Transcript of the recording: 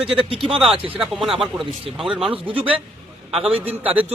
যেটা টিকি বাঁধা আছে সেটা প্রমাণ আবার করে দিচ্ছে। ভাঙড়ের মানুষ বুঝবে আগামী দিন তাদের।